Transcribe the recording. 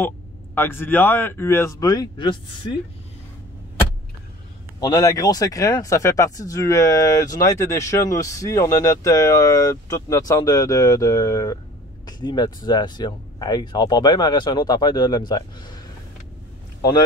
Auxiliaire USB, juste ici. On a la grosse écran, ça fait partie du Night Edition aussi. On a tout notre centre de climatisation. Hey, ça va pas bien, mais il reste une autre affaire de la misère. On a